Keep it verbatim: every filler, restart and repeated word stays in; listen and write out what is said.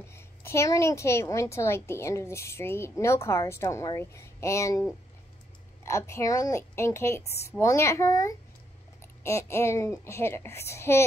Cameron and Kate went to like the end of the street. No cars, don't worry. And apparently, and Kate swung at her and, and hit hit.